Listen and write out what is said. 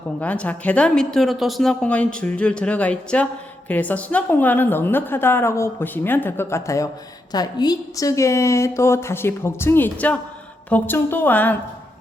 공간. 자, 계단 밑으로 또 수납 공간이 줄줄 들어가 있죠. 그래서 수납 공간은 넉넉하다라고 보시면 될 것 같아요. 자, 위쪽에 또 다시 복층이 있죠. 복층 또한